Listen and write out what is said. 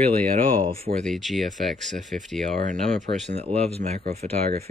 Really at all for the GFX 50R, and I'm a person that loves macro photography.